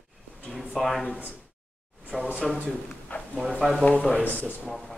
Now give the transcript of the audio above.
Do you find it troublesome to modify both, or is it a small project?